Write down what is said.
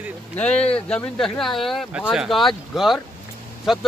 नहीं, जमीन देखने आए हैं, बांस गाछ घर सब।